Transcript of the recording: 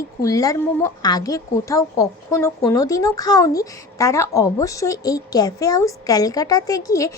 কুল্লার মোমো আগে কোথাও কখনো কোনো দিনও খাওনি, তারা অবশ্যই এই ক্যাফে হাউস ক্যালকাটাতে গিয়ে।